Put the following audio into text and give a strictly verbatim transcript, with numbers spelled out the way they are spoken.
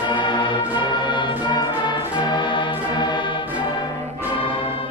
(no speech)